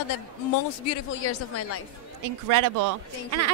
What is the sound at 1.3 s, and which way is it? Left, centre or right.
Speech, left.